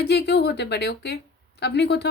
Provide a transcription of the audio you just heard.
যে কেউ হতে পারে, ওকে? আপনি কোথাও।